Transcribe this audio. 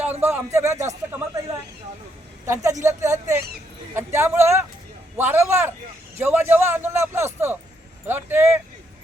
अनुभव आमच्यापेक्षा जास्त कमलताईला आहे, त्यांच्या जिल्ह्यातले आहेत ते. आणि त्यामुळं वारंवार जेव्हा जेव्हा आंदोलन आपलं असतं, मला वाटते.